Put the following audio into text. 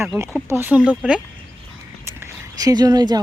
ছাগল খুব পছন্দ করে, সেজন্যই যে।